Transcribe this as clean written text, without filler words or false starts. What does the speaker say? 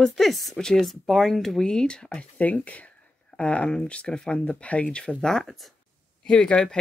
Was this, which is bindweed, I think. I'm just going to find the page for that. Here we go,